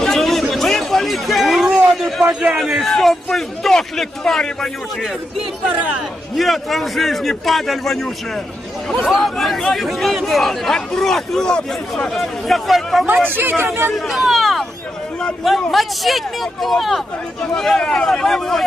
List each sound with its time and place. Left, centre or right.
0.0 s a sound: centre
2.6 s speech: centre
6.3 s speech: centre
13.2 s speech: right
13.9 s a man's voice: centre